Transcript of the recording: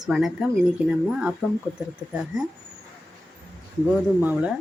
வணக்கம். இன்றைக்கி நம்ம அப்பம் குத்துறதுக்காக கோதுமை மாவில்.